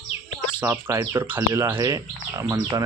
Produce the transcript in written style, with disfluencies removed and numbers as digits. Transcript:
साप काय तर खाल्लेला आहे म्हणताना.